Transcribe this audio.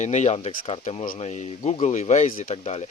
Не Яндекс карти, можна і Google, і Waze, і так далі.